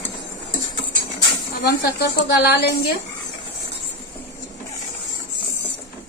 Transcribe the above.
अब हम शक्कर को गला लेंगे।